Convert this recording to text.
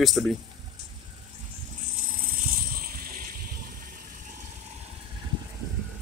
Used to be.